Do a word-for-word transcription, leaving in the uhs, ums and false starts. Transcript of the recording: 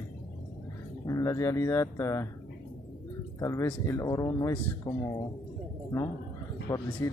En la realidad, uh, tal vez el oro no es como, ¿no? Por decir.